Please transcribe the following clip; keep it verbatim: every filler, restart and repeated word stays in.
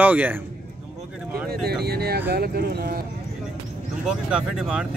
हो गया है। दुम्बों की डिमांड थी। दुम्बों की काफ़ी डिमांड थी।